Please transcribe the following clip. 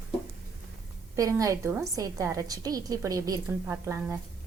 பெருங்காயத்தூளும் சேர்த்து அரைச்சிட்டு இட்லி பொடி எப்படி இருக்குன்னு பார்க்கலாங்க.